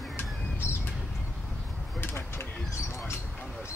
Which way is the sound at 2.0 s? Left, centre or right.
Left.